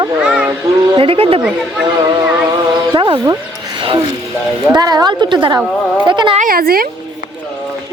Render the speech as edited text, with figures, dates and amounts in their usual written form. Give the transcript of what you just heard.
Ready করে দেবো। যাও বাবু, দাঁড়াও, অল্প একটু দাঁড়াও, এখানে আয় আজিম।